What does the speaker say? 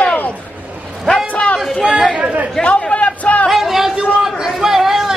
Up top, this way. All the way up top. Haley, as you walk this way, Haley.